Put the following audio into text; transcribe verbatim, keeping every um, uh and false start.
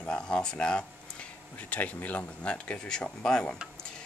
About half an hour. It would have taken me longer than that to go to a shop and buy one.